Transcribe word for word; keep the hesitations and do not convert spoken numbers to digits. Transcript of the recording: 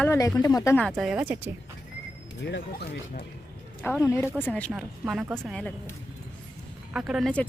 కాలువ లేకుంటే మొత్తం కానొస్తుంది కదా చర్చి. నీడ కోసం వేసినారు. అవును, నీడ కోసం వేసినారు, మన కోసం వేయలేదు కదా. అక్కడ ఉన్న చర్చి.